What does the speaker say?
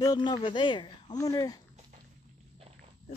Building over there. I wonder.